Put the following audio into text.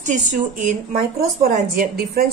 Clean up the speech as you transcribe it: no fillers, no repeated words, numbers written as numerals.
Tissue in microsporangium.